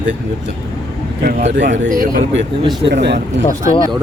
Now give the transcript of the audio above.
చెప్తా.